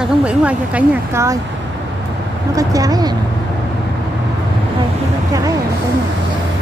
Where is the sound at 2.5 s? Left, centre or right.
Centre.